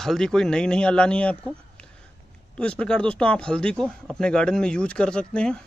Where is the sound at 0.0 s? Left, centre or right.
Centre.